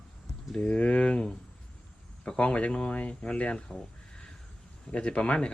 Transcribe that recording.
ดึง ประคองไว้จักหน่อยให้มันแล่นเข้า ก็สิประมาณนี้